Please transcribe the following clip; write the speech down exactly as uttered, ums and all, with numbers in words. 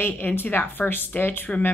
Into that first stitch, remember.